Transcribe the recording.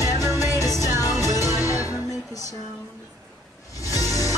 Never made a sound. Will I ever make a sound?